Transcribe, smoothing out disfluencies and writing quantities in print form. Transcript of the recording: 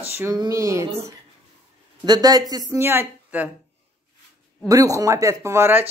Чуметь. Да дайте снять-то. Брюхом опять поворачивать.